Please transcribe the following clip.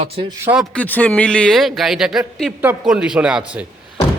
আছে, সব কিছু মিলিয়ে গাড়িটা একটা টিপটপ কন্ডিশনে আছে।